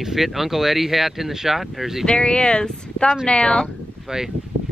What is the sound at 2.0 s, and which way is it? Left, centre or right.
Speech, left.